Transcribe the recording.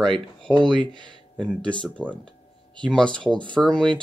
Holy, and disciplined. He must hold firmly